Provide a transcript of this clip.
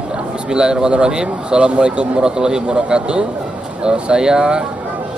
Bismillahirrahmanirrahim. Assalamualaikum warahmatullahi wabarakatuh. Saya